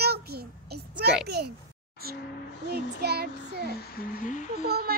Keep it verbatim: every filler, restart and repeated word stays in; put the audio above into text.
Broken. It's It's great. broken. We got to.